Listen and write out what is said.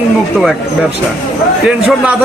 মুক্ত ব্যবসা, টেনশন না।